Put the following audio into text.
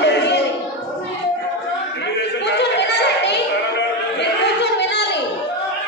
కూర్చొని వినాలండి, మీరు కూర్చొని వినాలి.